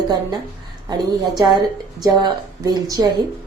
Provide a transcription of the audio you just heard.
मोदकांना. आणि ह्या चार ज्या वेलची आहेत.